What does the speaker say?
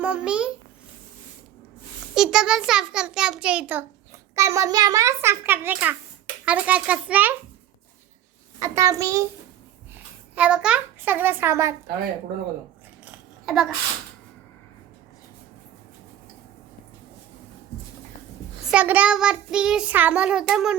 Mummy इथं पण साफ करते आमच्या इथं. काय मम्मी आम्हाला साफ करते का? आम्ही काय कचरा आहे? आता आम्ही हे बघा सगळं सामान. काय पुढे नको जाऊ. हे बघा, सगळ्यावरती सामान होतं म्हणून.